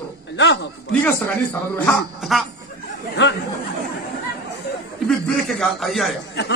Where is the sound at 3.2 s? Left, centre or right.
Left.